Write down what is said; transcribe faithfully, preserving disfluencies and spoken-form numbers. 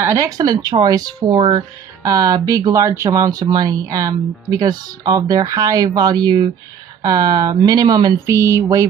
An excellent choice for uh, big, large amounts of money um, because of their high value, uh, minimum and fee waiver.